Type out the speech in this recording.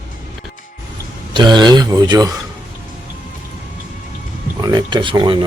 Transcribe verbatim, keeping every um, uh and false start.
তাহলে বুঝো, অনেকটা সময়।